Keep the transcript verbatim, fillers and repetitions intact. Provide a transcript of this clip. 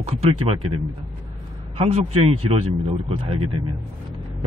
급브레이크 밟게 됩니다. 항속주행이 길어집니다. 우리 걸 달게 되면.